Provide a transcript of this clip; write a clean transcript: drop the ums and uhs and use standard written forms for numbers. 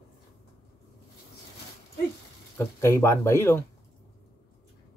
Cực kỳ bền bỉ luôn.